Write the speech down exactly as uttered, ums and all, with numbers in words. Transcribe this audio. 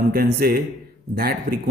One can say that frequency.